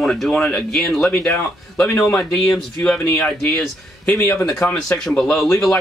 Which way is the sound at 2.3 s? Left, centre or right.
Centre.